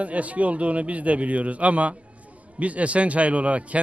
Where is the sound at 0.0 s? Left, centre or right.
Right.